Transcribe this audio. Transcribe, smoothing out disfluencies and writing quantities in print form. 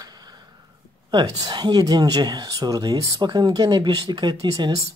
Evet, 7. Sorudayız. Bakın gene bir dikkat ettiyseniz.